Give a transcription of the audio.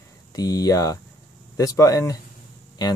The this button and